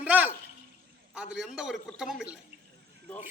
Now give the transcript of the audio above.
என்றால் அதில் எந்த ஒரு குற்றமும் இல்லை.